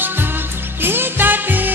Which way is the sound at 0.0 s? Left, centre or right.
Right.